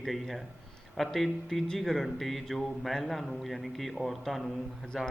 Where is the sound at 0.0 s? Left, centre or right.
Centre.